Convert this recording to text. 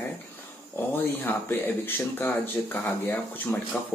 है। और यहाँ पे एविक्शन का आज कहा गया, कुछ मटका।